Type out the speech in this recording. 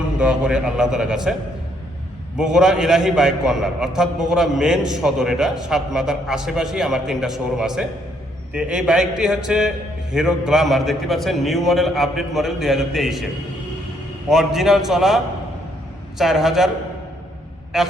দোয়া করে আল্লাহ তাআলার কাছে। বগুড়া এলাহি বাইক কর্নার, অর্থাৎ বগুড়া মেন সদর, এটা সাতমাথার আশেপাশেই আমার তিনটা শোরুম আছে। তো এই বাইকটি হচ্ছে হিরো গ্লামার, দেখতে পাচ্ছেন new model, update model, 2023-এর, original চলা 4100।